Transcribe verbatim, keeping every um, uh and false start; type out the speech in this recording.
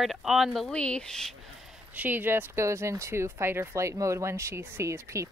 On the leash, she just goes into fight or flight mode when she sees people.